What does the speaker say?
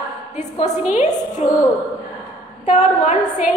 This question is true. Third one, cell.